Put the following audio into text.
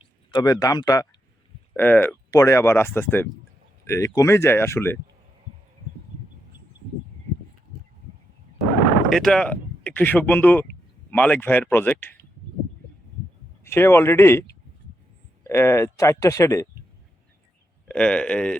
তবে দামটা পরে আবার আস্তে আস্তে কমে যায় আসলে। এটা কৃষক বন্ধু মালিক ভাইয়ের প্রজেক্ট। সে অলরেডি 4টা শেডে।